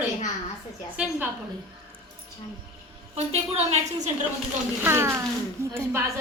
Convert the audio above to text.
हा, असंच आहे, असंच. सेम कापड आहे. छान. पण ते कुठं मॅचिंग सेंटर मध्ये जाऊन दिले. बाजार.